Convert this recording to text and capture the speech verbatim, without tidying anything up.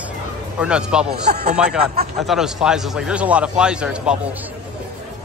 Or no, it's bubbles. Oh my God. I thought it was flies. I was like, there's a lot of flies there. It's bubbles.